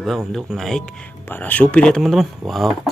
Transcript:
Coba untuk naik para supir ya teman-teman. Wow,